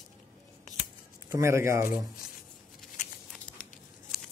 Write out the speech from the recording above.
Come regalo.